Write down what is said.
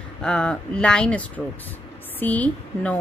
Line strokes. See, no.